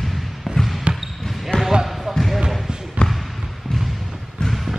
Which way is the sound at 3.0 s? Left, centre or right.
Left.